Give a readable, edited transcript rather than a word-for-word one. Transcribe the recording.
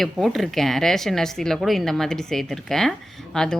போட்டிருக்கேன். ரேஷன் அரிசியில் கூட இந்த மாதிரி செய்திருக்கேன். அது.